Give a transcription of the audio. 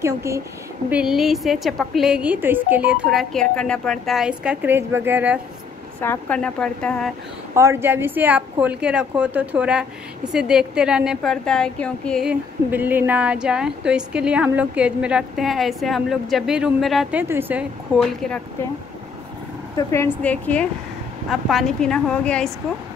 क्योंकि बिल्ली इसे चपक लेगी, तो इसके लिए थोड़ा केयर करना पड़ता है। इसका क्रेज वगैरह साफ़ करना पड़ता है। और जब इसे आप खोल के रखो तो थोड़ा इसे देखते रहने पड़ता है क्योंकि बिल्ली ना आ जाए, तो इसके लिए हम लोग केज में रखते हैं। ऐसे हम लोग जब भी रूम में रहते हैं तो इसे खोल के रखते हैं। तो फ्रेंड्स देखिए, अब पानी पीना हो गया इसको।